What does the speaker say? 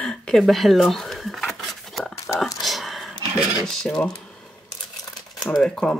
Che bello. Bellissimo. Vabbè, qua.